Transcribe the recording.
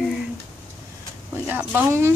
We got bones.